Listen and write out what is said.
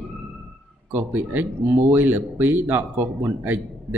កុស 2x 1លើ2ដកកុស 4x។